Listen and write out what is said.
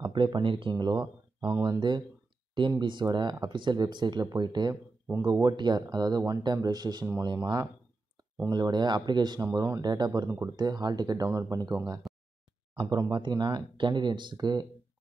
Apply பண்ணியிருக்கீங்களோ அவங்க வந்து டிஎன்பிஎஸ்சியோட official வெப்சைட்டில் போயிட்டு உங்கள் ஓடிஆர், அதாவது one time registration மூலயமா உங்களுடைய அப்ளிகேஷன் நம்பரும் டேட் ஆஃப் பர்த்தும் கொடுத்து hall ticket download பண்ணிக்கோங்க. அப்புறம் பார்த்தீங்கன்னா கேண்டிடேட்ஸுக்கு.